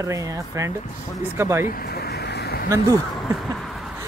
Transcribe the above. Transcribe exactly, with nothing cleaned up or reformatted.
रहे हैं फ्रेंड, इसका भाई नंदू।